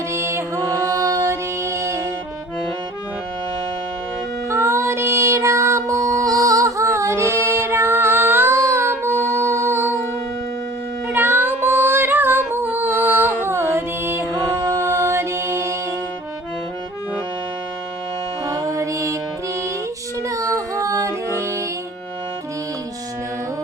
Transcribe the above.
Hare Hare Hare Ram Hare Ram Ram Ram Hare Hare Hare Krishna Hare Krishna.